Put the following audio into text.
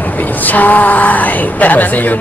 ปี ใช่ แต่ เหมือน CU